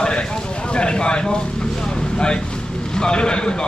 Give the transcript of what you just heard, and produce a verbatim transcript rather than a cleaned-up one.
这两百块，来，五百六来五百。